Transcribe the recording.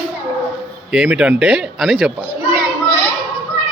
ఏమిటంటే అని చెప్పాలి.